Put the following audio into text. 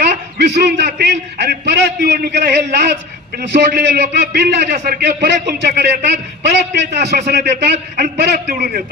विसरून जातील आणि परत निवडणुकीला हे लाज सोडलेले लोक बिनलाजासारखे परत तुमच्याकडे येतात, परत तेच आश्वासनं देतात आणि परत निवडून येतात.